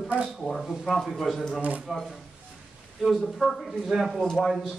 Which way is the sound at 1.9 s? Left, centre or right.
Centre.